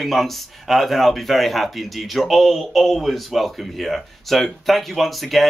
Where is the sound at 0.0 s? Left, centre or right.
Centre.